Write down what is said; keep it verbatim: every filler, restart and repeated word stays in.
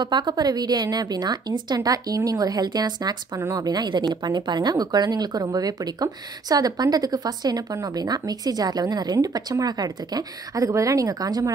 இப்போ பார்க்க போகிற வீடியோ என்ன அப்படின்னா, இன்ஸ்டண்ட்டாக ஈவினிங் ஒரு ஹெல்த்தியான ஸ்நாக்ஸ் பண்ணணும் அப்படின்னா இதை நீங்கள் பண்ணி பாருங்கள், உங்கள் குழந்தைங்களுக்கு ரொம்பவே பிடிக்கும். ஸோ அதை பண்ணுறதுக்கு ஃபஸ்ட்டு என்ன பண்ணணும் அப்படின்னா, மிக்சி ஜாரில் வந்து நான் ரெண்டு பச்சை மிளகாய் எடுத்திருக்கேன். அதுக்கு பதிலாக நீங்கள் காஞ்ச மிளகா.